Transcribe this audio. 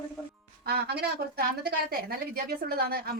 അങ്ങനെ കുറച്ച് അന്നത്തെ കാലത്തെ നല്ല വിദ്യാഭ്യാസം ഉള്ളതാണ്.